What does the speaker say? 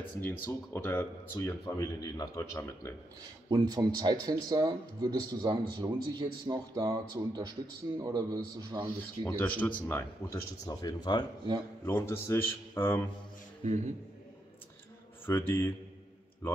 Setzen die in Zug oder zu ihren Familien, die nach Deutschland mitnehmen. Und vom Zeitfenster würdest du sagen, das lohnt sich jetzt noch, da zu unterstützen, oder würdest du sagen, das geht Unterstützen, nein, unterstützen auf jeden Fall. Ja. Lohnt es sich für die